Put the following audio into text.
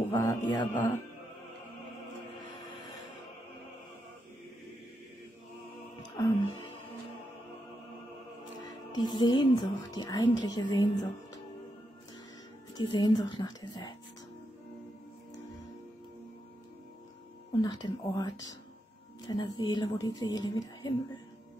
War, wie er war. Die Sehnsucht, die eigentliche Sehnsucht, ist die Sehnsucht nach dir selbst und nach dem Ort deiner Seele, wo die Seele wieder hin will.